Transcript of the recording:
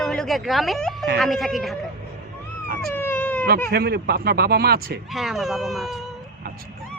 হলো গিয়ে গ্রামে, আমি থাকি ঢাকায়। আচ্ছা, আপনার ফ্যামিলি, আপনার বাবা মা আছে? হ্যাঁ, আমার বাবা মা আছে। আচ্ছা।